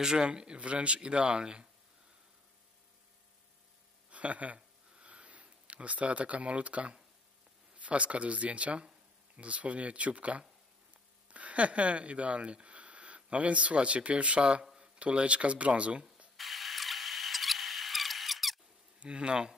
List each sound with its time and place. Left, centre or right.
0.0 s speech: centre
4.1 s speech: right
4.6 s a sound: right
7.7 s speech: right
16.3 s a sound: centre
18.9 s speech: right